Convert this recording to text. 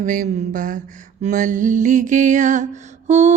ಮಲ್ಲಿಗೆಯ.